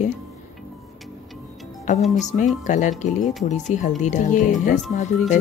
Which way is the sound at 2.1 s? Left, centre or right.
Left.